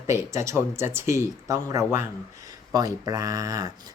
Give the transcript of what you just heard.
เตะจะชนจะฉีกต้องระวังปล่อยปลา